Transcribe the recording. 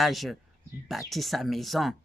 Bâtit sa maison.